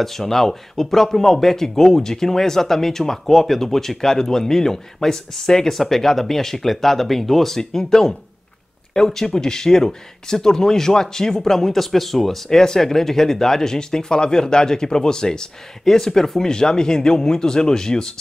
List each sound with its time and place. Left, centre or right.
0.0 s speech: centre